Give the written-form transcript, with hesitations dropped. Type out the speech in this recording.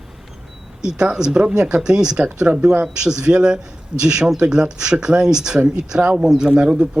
I ta zbrodnia katyńska, która była przez wiele dziesiątek lat przekleństwem i traumą dla narodu